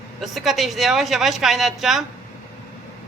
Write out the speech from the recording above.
Isık ateşte yavaş yavaş kaynatacağım.